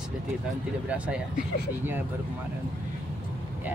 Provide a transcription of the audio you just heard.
Sudah 3 tahun tidak berasa ya, sepertinya baru kemarin. Ya.